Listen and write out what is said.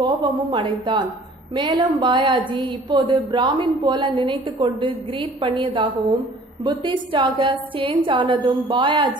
கோபமும் அடைந்தான். மேலும் பாயாஜி இப்போது பிராமின் போல நினைத்து கொண்டு கிரீட் பண்ணியதாகவும் புத்திஸ்டாக சேஞ்ச் ஆனதும் பாயாஜி.